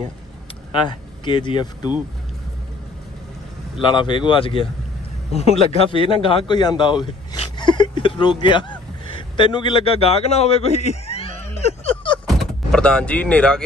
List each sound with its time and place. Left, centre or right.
0.8 s speech: centre
3.8 s a man's voice: centre
12.3 s vehicle: centre